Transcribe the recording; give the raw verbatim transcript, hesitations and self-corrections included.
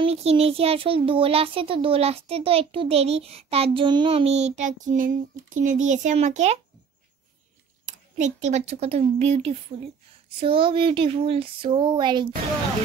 আমি কিনেছি। আসল দোল আসছে তো, দোল আসতে তো একটু দেরি, তার জন্য আমি এটা কিনে কিনে দিয়েছে আমাকে। দেখতে পাচ্ছ কত beautiful, so beautiful, so very.